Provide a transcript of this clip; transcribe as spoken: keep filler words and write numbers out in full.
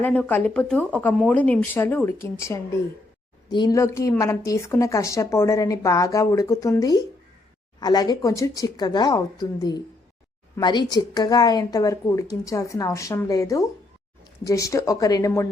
పాలను కలుపుతూ ఒక మూడు నిమిషాలు ఉడికించండి. దీనిలోకి మనం తీసుకున్న కస్టర్డ్ పౌడర్ అని బాగా ఉడుకుతుంది. అలాగే కొంచెం చిక్కగా అవుతుంది. మరీ చిక్కగా అయ్యేంత వరకు ఉడికించాల్సిన అవసరం లేదు. జస్ట్ ఒక రెండు మూడు.